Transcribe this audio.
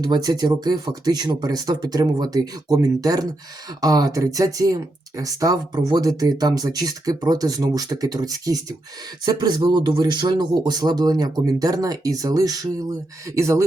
20-ті роки фактично перестав підтримувати Комінтерн, а 30-ті став проводити там зачистки проти знову ж таки троцькістів. Це призвело до вирішального ослаблення Комінтерна і залишили.